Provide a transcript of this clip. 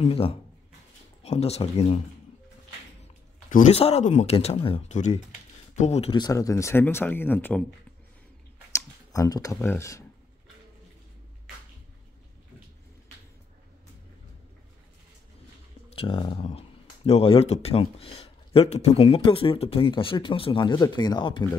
입니다. 혼자 살기는. 둘이 살아도 뭐 괜찮아요. 둘이, 부부 둘이 살아도 되는데 세 명 살기는 좀 안 좋다 봐야지. 자, 요가 12평. 12평, 공공평수 12평이니까 실평수는 한 8평이나 9평 될.